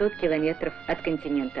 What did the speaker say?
Километров от континента.